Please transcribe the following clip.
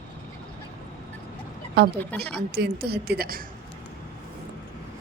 ಅಬ್ಬಬ್ಬ, ಅಂತೂ ಇಂತೂ ಹತ್ತಿದ.